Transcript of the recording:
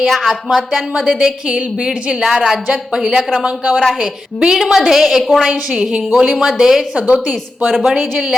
या आत्महत्यांमध्ये देखील बीड जिल्हा राज्यात पहिल्या क्रमांकावर आहे. बीडमध्ये 79, हिंगोलीमध्ये 37, परभणी जिल्ह्यात.